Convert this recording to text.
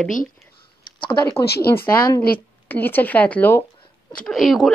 تقدر يكون شي إنسان اللي تلفات له يقول.